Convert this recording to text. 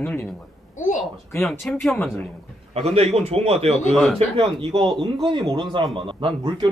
눌리는 거예요. 우와. 그냥 챔피언만 눌리는 거예요. 아, 근데 이건 좋은 것 같아요. 그 챔피언 이거 은근히 모르는 사람 많아. 난 물결.